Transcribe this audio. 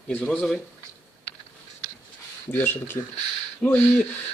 Из розовой вешенки. Ну и